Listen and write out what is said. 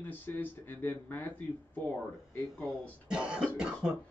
assists, and then Matthew Ford, 8 goals, 12 assists.